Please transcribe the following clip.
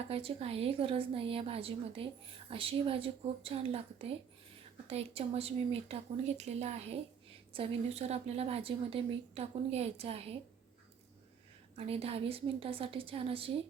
टाकायची काहीही गरज नाही आहे भाजीमध्ये, अशी भाजी खूप छान लागते. आता 1 चम्मच मी मीठ टाकून घेतलेलं आहे. चवीनुसार आपल्याला भाजीमध्ये मीठ टाकून घ्यायचं आहे आणि 10-20 मिनिटासाठी छान अशी.